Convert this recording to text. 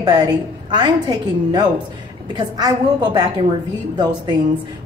Buddy, I am taking notes because I will go back and review those things.